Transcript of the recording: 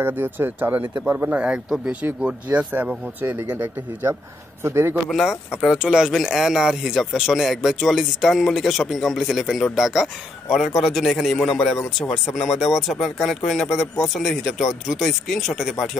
টাকা দিয়ে হচ্ছে চারা নিতে পারবেন না, একদম বেশি গর্জিয়াস এবং হচ্ছে এলিগেন্ট একটা হিজাব। সো দেরি করবেন না, আপনারা চলে আসবেন NR হিজাব ফ্যাশনে, 1/44 Eastern Mallika shopping complex, Elephant Road, Dhaka. Order করার জন্য এখানে ইমো নাম্বার এবং হচ্ছে হোয়াটসঅ্যাপ নাম্বার দেওয়া আছে, আপনারা কানেক্ট করে নিন আপনাদের পছন্দের হিজাবটা দ্রুত স্ক্রিনশটটাতে পাঠিয়ে।